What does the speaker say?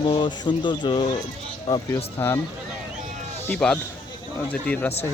সৌন্দর্য প্রিয় স্থান টিবাঁধ, যেটি রাজশাহী।